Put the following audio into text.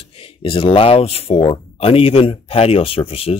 is it allows for uneven patio surfaces.